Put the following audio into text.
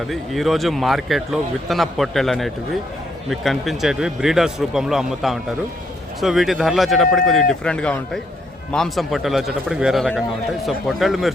ఈరోజు మార్కెట్లో విత్తన పొట్టేళ్ళు అనేటివి మీకు కనిపించేటివి బ్రీడర్స్ రూపంలో అమ్ముతూ ఉంటారు. సో వీటి ధరలు వచ్చేటప్పటికి కొద్దిగా డిఫరెంట్గా ఉంటాయి. మాంసం పొట్టేలు వచ్చేటప్పటికి వేరే రకంగా ఉంటాయి. సో పొట్టేళ్ళు మీరు